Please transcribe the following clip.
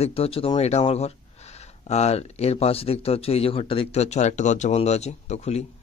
দেখতে পাচ্ছ তোমরা, এটা আমার ঘর। আর এর পাশে দেখতে পাচ্ছ এই যে ঘরটা দেখতে পাচ্ছ, আর একটা দরজা বন্ধ আছে, তো খুলি।